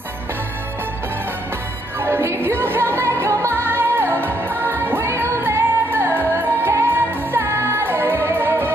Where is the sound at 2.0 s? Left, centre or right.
Right.